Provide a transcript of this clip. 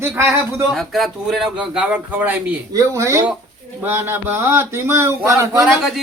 ખાય હે ફૂદો. નકરા તુરેના ગાવડ ખવડાય મીએ. એવું હે? તો? બના બા તેમાં એવું કરે. ખોરાક જ.